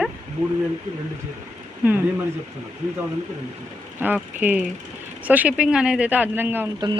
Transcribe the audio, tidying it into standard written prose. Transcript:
3000కి రెండు చీరలు. మరీ మరీ చెప్తున్నా, 3000కి రెండు చీరలు. Okay, so shipping అనేది అయితే అదనంగా ఉంటుంది.